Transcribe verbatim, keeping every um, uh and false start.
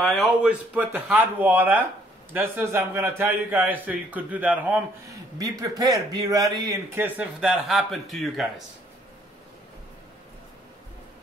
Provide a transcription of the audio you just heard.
I always put the hot water. This is, I'm gonna tell you guys so you could do that home. Be prepared, be ready in case if that happened to you guys.